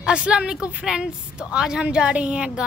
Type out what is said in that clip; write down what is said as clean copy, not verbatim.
अस्सलाम वालेकुम फ्रेंड्स, तो आज हम जा रहे हैं।